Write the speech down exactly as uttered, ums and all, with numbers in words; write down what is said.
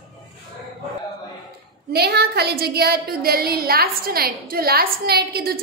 Neha ખાલી જગ્યા to Delhi last night. જો લાસ્ટ નાઇટ કીધું.